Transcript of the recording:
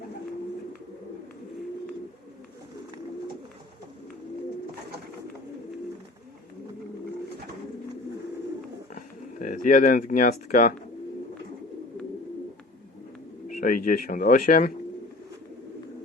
To jest jeden z gniazdka. 68.